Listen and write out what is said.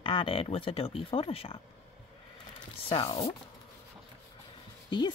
Added with Adobe Photoshop. So these